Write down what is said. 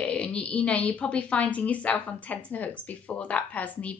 And you're probably finding yourself on tenterhooks before that person even